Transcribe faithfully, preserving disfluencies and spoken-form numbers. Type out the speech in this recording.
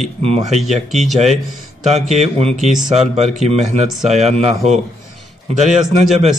मुहैया की जाए ताकि उनकी साल भर की मेहनत ज़ाया ना हो। दरअसल जब।